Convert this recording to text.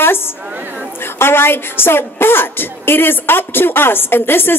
Us? All right, so, but it is up to us, and this is